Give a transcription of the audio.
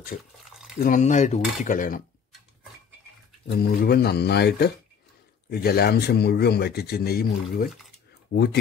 ഇത് നന്നായിട്ട് ഊറ്റിക്കളയണം. ഇത് മുഴുവൻ നന്നായിട്ട് ഈ ജലാംശം മുഴുവൻ വറ്റിച്ച് നെയ്യ് മുഴുവൻ ഊറ്റി.